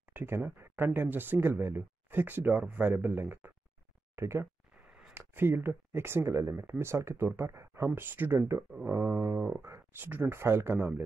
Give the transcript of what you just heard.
ठीक है ना, contains a single value, fixed or variable length, ठीक है। फील्ड एक सिंगल एलिमेंट, मिसाल के तौर पर हम स्टूडेंट फाइल का नाम लेते।